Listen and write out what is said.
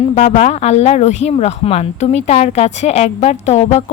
বাবা, আল্লাহ রহিম রহমান, তুমি তার কাছে একবার তওবা।